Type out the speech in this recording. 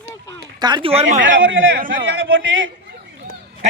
கார்த்தி ஓரமா. அவர்களே, சரியான போட்டி.